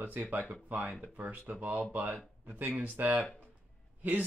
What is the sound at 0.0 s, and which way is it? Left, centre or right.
Speech, right.